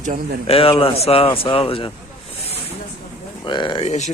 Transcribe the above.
Canım benim. Eyvallah, sağ ol, sağ ol hocam. Yeşil.